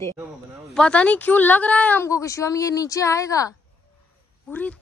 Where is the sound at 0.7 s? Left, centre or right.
Centre.